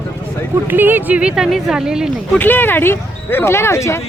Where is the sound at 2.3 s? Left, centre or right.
Left.